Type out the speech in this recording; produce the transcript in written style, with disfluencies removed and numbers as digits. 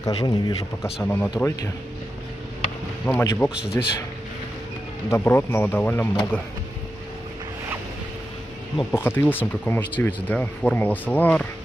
Скажу, не вижу пока цену на тройке. Но матчбокса здесь добротного довольно много. Ну, по Hot Wheels, как вы можете видеть, да, Формула SLR.